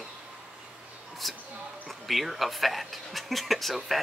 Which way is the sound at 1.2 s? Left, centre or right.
Centre.